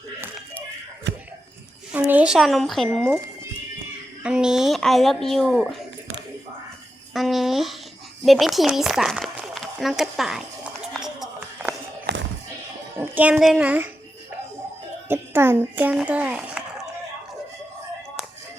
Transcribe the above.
อันนี้ชานมไข่มุก อันนี้ I love you อันนี้ Baby TV 3น้องกระต่ายมีแก้มด้วยนะ กระต่ายมีแก้มด้วย